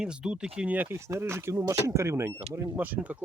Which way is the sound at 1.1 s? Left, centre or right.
Right.